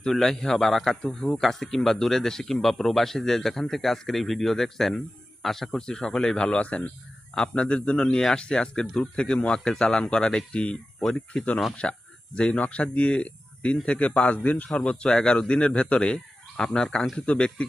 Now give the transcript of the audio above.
রহমতুল্লাহি বারাকাতুহু। কাছে কিংবা দূরে, দেশে কিংবা প্রবাসে, যে যেখান থেকে আজকের এই ভিডিও দেখছেন, আশা করছি সকলেই ভালো আছেন। আপনাদের জন্য নিয়ে আসছি আজকের দূর থেকে মোয়াক্কেল চালান করার একটি পরীক্ষিত নকশা, যেই নকশা দিয়ে 3 থেকে 5 দিন, সর্বোচ্চ 11 দিনের ভেতরে আপনার কাঙ্ক্ষিত ব্যক্তি।